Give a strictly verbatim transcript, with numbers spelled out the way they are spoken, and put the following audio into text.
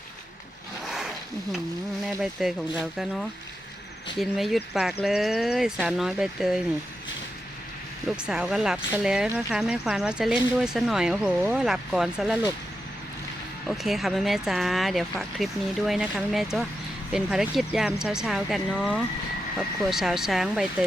อื้อหือแม่ใบเตยของเราก็เนาะ กินไม่หยุดปากเลย สาวน้อยใบเตยนี่ ลูกสาวก็หลับซะแล้วนะคะแม่ควานว่าจะเล่นด้วยซะหน่อยโอ้โห หลับก่อนซะละลูก โอเคค่ะแม่แม่ๆจ้าเดี๋ยวฝากคลิปนี้ด้วยนะคะแม่แม่ๆจ้าเป็นภารกิจยามเช้าๆกันเนาะครอบครัวชาวช้างใบเตย